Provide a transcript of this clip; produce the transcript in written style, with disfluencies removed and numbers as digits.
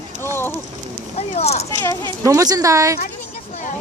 빨리 와. 넘어진다. 다리 생겼어요.